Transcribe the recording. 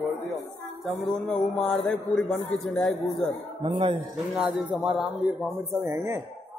चमरून में वो मार दे पूरी बन की चिंडाई गुजर गंगा जी से हमारा रामवीर फामिर सब हैं।